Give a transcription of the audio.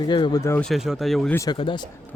કેવું બધા અવશેષો હતા એવું જોઈશે કદાચ.